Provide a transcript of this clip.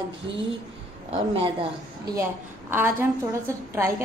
घी और मैदा लिया है। आज हम थोड़ा सा ट्राई।